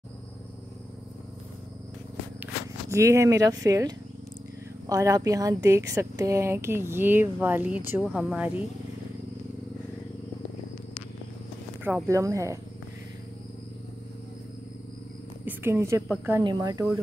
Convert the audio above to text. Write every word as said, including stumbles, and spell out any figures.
ये है मेरा फील्ड और आप यहाँ देख सकते हैं कि ये वाली जो हमारी प्रॉब्लम है, इसके नीचे पक्का निमाटोड।